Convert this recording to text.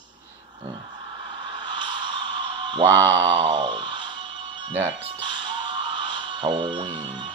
Wow. Next. Halloween.